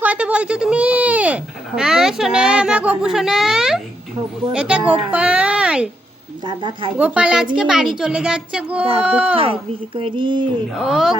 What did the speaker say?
কথা বলছো তুমি? হ্যাঁ শোনা, আমার গোপু শোনা, এটা গোপাল। দাদা থাকবে। গোপাল আজকে বাড়ি চলে যাচ্ছে গো। দাদু থাকবি কি করি? ও।